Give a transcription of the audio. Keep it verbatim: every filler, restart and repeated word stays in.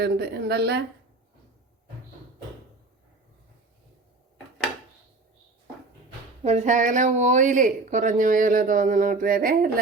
ഉണ്ട് ഉണ്ടല്ലേ? ഒരു ശകലം ഓയിൽ കുറഞ്ഞു പോയല്ലോ തോന്നുന്നു കൂട്ടുകാരെ.